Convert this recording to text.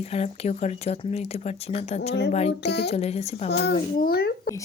খারাপ, কেউ কারোর যত্ন নিতে পারছি না, তার জন্য বাড়ির থেকে চলে এসেছি বাবার বাড়ি।